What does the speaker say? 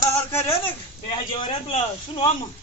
હરખા રહ્યા ને. બે જેવા રે પેલા શું નામ?